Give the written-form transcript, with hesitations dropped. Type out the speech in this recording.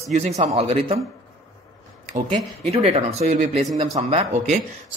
Using some algorithm, okay, into DataNode. So you'll be placing them somewhere, okay.